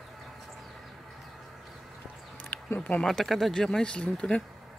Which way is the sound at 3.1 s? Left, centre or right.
Centre.